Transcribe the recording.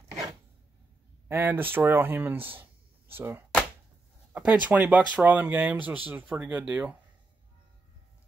And Destroy All Humans. So I paid 20 bucks for all them games, which is a pretty good deal.